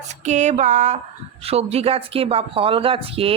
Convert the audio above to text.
গাছকে বা সবজি গাছকে বা ফল গাছকে।